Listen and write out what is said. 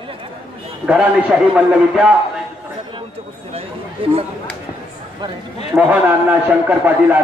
घराणेशाही मल्लविद्या Mohan Anna Shankar Patil.